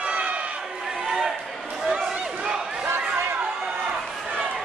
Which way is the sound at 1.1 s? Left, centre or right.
Centre.